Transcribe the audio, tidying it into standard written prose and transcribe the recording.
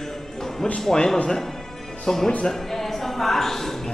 Muitos poemas, né? São muitos, né? É, são vários.